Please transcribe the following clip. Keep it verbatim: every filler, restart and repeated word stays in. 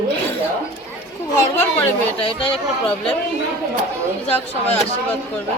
খুব হড়বড় করে মেয়েটা, এটাই একটা প্রবলেম। যাক, সবাই আশীর্বাদ করবে।